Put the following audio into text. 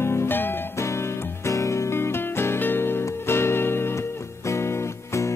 (no speech)